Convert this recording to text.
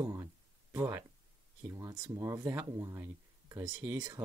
Gone. But he wants more of that wine because he's